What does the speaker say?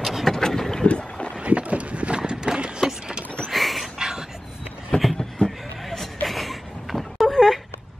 She's